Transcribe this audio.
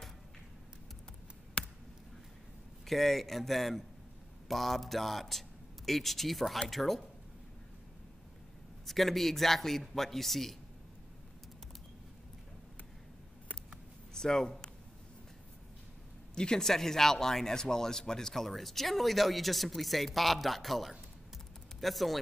Okay, and then bob.ht for hide turtle. It's going to be exactly what you see. So you can set his outline as well as what his color is. Generally, though, you just simply say bob.color. That's the only